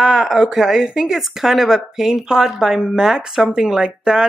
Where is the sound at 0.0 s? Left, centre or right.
Centre.